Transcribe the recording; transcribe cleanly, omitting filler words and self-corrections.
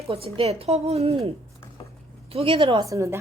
꽃인데 톱은 2개 들어왔었는데.